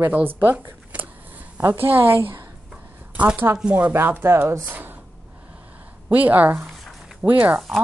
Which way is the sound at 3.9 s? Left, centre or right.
Right.